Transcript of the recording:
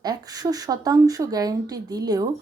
100% guarantee দিলেও।